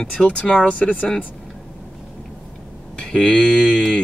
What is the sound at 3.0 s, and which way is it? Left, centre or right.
Speech, centre.